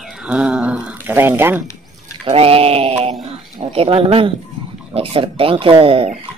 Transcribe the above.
Keren kan? Keren. Oke teman-teman, mixer tanker.